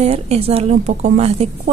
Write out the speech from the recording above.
Es darle un poco más de cuerpo.